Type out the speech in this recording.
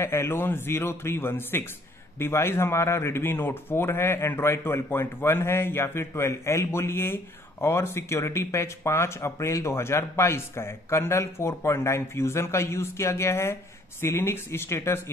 Alone 0316। Device हमारा Redmi Note 4 है, Android 12.1 है या फिर 12L बोलिए, और सिक्योरिटी पैच 5 अप्रैल 2022 का है। कर्नल 4.9 फ्यूजन का यूज किया गया है। सिलिनिक्स स्टेटस।